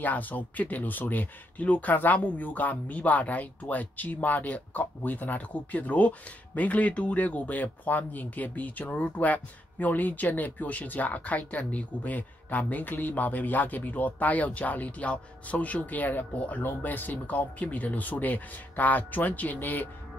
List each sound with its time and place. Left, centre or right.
0.0 s speech: left